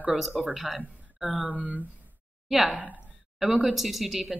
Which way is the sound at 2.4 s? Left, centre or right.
Centre.